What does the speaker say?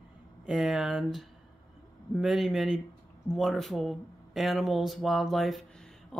And many, many wonderful animals, wildlife.